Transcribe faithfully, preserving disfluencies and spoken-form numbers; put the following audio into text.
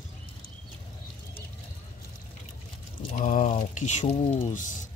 Wow, কি সবুজ।